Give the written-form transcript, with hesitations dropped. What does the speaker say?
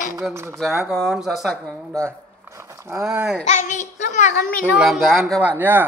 Không cần được giá con, giá sạch mà đây. Đấy. Tại vì lúc mà con mình tự làm giá ăn các bạn nhá.